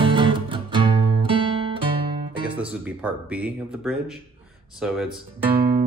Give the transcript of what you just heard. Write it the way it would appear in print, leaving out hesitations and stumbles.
I guess this would be part B of the bridge. So it's.